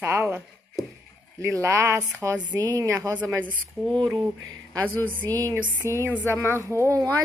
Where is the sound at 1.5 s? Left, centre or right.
Right.